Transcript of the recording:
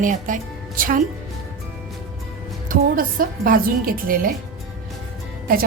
आणि आता छान थोडंसं भाजून घेतलेलं आहे. त्याच्या.